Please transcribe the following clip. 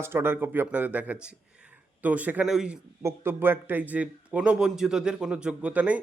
Last order copy আপনাদের দেখাচ্ছি। তো সেখানে ওই বক্তব্য একটাই যে কোনো বঞ্চিতদের কোনো যোগ্যতা নেই।